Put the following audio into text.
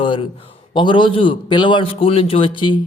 ఒకరోజు పిల్లవాడు స్కూల్ నుంచి వచ్చి.